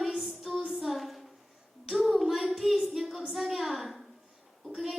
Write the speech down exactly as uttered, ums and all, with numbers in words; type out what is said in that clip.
Стуса, дума й пісня Кобзаря.